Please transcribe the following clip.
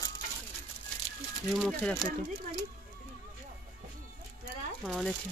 Je vais vous montrer la photo. Voilà, on a.